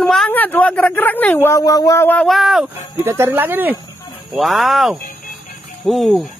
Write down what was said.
Banget. Wah, gerak-gerak nih. Wow, wow, wow, wow, wow. Kita cari lagi nih. Wow.